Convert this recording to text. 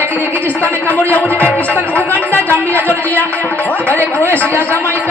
Kyrgyzstan, Cambodia, Uzbekistan, Uganda, Zambia, Georgia, আরে Croatia, Jamaica.